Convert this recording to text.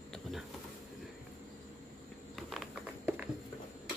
Ito ko na.